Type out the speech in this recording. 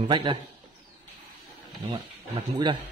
Vách đây, đúng không ạ? Mặt mũi đây.